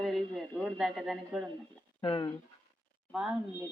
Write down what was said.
పెరిగిపోయారు. Road దాటేదానికి కూడా ఉంది అట్లా. బాగుంది.